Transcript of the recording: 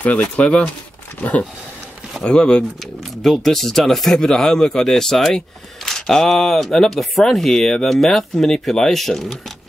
Fairly clever. Whoever built this has done a fair bit of homework, I dare say. And up the front here, the mouth manipulation.